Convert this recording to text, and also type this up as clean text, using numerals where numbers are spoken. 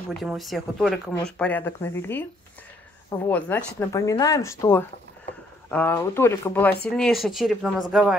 Будем у всех. У Толика мы уже порядок навели. Вот, значит, напоминаем, что у Толика была сильнейшая черепно-мозговая.